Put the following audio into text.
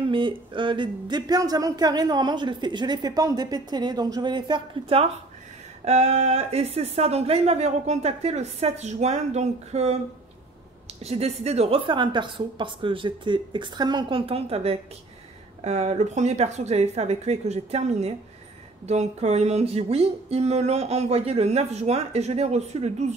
Mais les DP en diamant carré, normalement, je les fais pas en DP télé, donc je vais les faire plus tard. Et c'est ça, donc là, il m'avait recontacté le 7 juin, donc j'ai décidé de refaire un perso parce que j'étais extrêmement contente avec le premier perso que j'avais fait avec eux et que j'ai terminé. Donc ils m'ont dit oui, ils me l'ont envoyé le 9 juin et je l'ai reçu le 12.